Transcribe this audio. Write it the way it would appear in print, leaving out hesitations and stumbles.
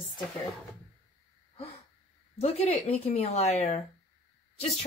Sticker. Look at it making me a liar. Just